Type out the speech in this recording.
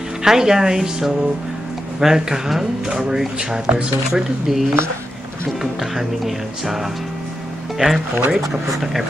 Hi guys! So, welcome to our channel. So, for today, pupunta kami ngayon sa airport. Papuntang airport.